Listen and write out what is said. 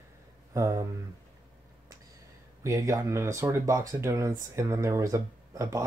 We had gotten an assorted box of donuts, and then there was a box.